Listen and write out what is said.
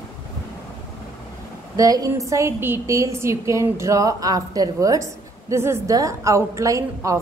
The inside details you can draw afterwards. This is the outline of